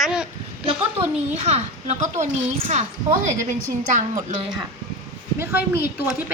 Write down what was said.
แล้วก็ตัวนี้ค่ะ แล้วก็ตัวนี้ค่ะ เพราะว่าส่วนใหญ่จะเป็นชินจังหมดเลยค่ะ ไม่ค่อยมีตัวที่เป็น